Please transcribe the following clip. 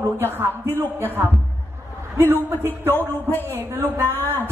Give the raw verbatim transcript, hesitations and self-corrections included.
ลุงอย่าขำที่ลูกอย่าขำนี่ลุงไม่ใช่โจ๊กลุงพระเอกนะลูกนะ